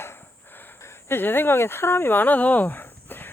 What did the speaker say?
제 생각엔 사람이 많아서.